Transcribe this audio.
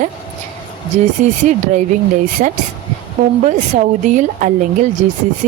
GCC driving licence. മുമ്പ് സൗദിയിൽ അല്ലെങ്കിൽ GCC.